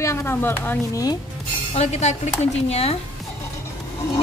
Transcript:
Yang tombol on ini, kalau kita klik kuncinya, ini.